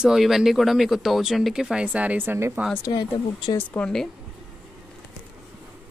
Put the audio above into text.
So ఇవన్నీ కూడా మీకు 1000కి 5 శారీస్ అండి. ఫాస్ట్గా అయితే బుక్ చేసుకోండి.